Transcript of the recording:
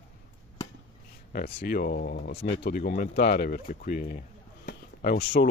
Ragazzi, io smetto di commentare perché qui è un solo